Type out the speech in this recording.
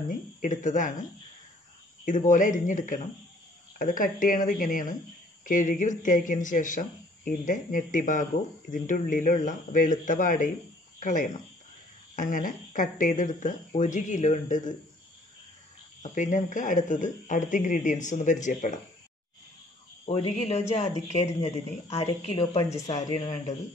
എടുത്തതാണ്. ഇതുപോലെ അരിഞ്ഞെടുക്കണം. അത് കട്ട് ചെയ്യണത് ഇങ്ങനെയാണ്. കഴുകി വൃത്തിയാക്കിയതിന് ശേഷം ഇതിന്റെ ഞെട്ടിഭാഗവും ഇതിന്റെ ഉള്ളിലുള്ള വെളുത്ത പാടയും കളയണം. അങ്ങനെ കട്ട് ചെയ്തെടുത്ത് 1 കിലോ ഉണ്ട് ഇത്. അപ്പം ഇനി നമുക്ക് അടുത്ത ഇൻഗ്രീഡിയൻസ് ഒന്ന് പരിചയപ്പെടാം. 1 കിലോ ജാതിക്ക അരിഞ്ഞതിന് 1/2 കിലോ പഞ്ചസാരയാണ് വേണ്ടത്.